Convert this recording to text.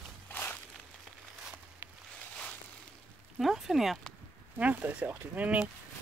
Na, Finja. Ja, da ist ja auch die Mimi.